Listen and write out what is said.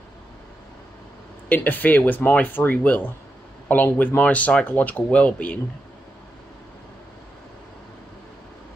interfere with my free will, along with my psychological well-being.